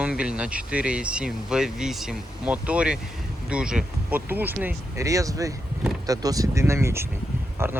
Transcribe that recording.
Автомобіль на 4,7 V8 моторі, дуже потужний, резвий та досить динамічний. Гарно.